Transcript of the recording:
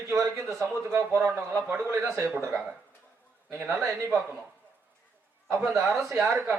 இன்னைக்கு வரைக்கும் இந்த சமூகத்துக்காக போராடினவங்க எல்லாம் படுகொலை தான் செய்யப்பட்டிருக்காங்க. நீங்க நல்லா எண்ணி பார்க்கணும். அப்ப இந்த அரசு யாருக்கான?